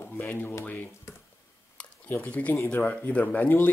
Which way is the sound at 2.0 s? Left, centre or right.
Left.